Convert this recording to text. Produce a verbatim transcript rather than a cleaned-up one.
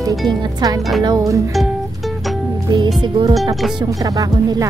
Taking a time alone. Maybe siguro tapos yung trabaho nila.